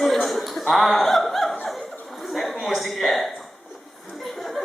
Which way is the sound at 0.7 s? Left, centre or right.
Centre.